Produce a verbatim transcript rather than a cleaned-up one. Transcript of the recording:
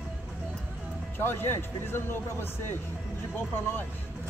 Tchau, gente. Feliz ano novo pra vocês. Tudo de bom pra nós.